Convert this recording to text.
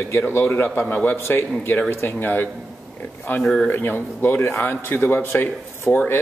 Get it loaded up on my website and get everything loaded onto the website for it.